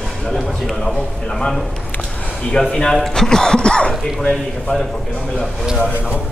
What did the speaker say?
En la lengua, sino en la boca, en la mano. Y yo al final acerqué con él y dije: "Padre, ¿por qué no me la puede dar en la boca?"